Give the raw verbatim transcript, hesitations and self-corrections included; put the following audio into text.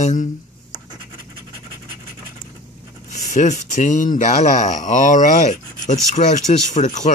Fifteen dollar. All right. Let's scratch this for the clerk.